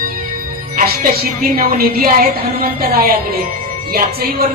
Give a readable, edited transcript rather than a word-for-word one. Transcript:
अष्टसिद्धी नवनिधी आहेत हनुमंतरायाकडे, याचंही वर्णन.